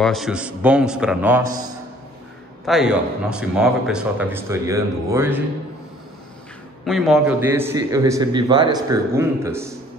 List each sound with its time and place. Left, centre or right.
0.0 s speech: centre
2.6 s speech: centre
6.8 s a man's voice: centre